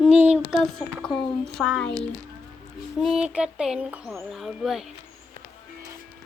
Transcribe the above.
นี่ก็โคมไฟ นี่ก็เต็นท์ของเราด้วย